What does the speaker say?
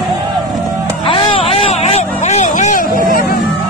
Ayo, ayo, ayo, ayo, ayo.